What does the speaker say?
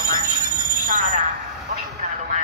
Sárán, vasútállomás.